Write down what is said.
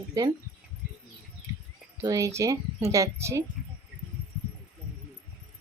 দেখবেন। তো এই যে যাচ্ছি।